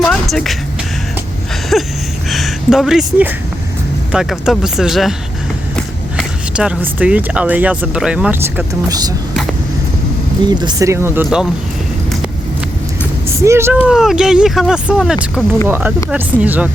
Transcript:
Марчик. Добрий сніг. Так, автобуси вже в чергу стоять, але я забираю Марчика, тому що їду все рівно додому. Сніжок! Я їхала, сонечко було, а тепер сніжок.